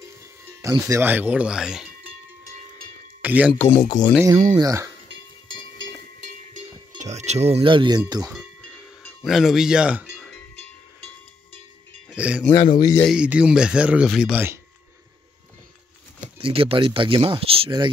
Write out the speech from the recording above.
Están cebajes gordas, eh. Crían como conejos, mira. Chacho, mira el viento. Una novilla. Una novilla y tiene un becerro que flipáis. Tienen que parir para aquí más. Ven aquí.